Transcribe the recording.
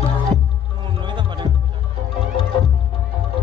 Ngono iki tambah dengan.